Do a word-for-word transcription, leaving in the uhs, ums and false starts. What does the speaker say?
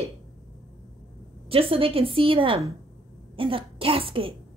Just so they can see them in the casket.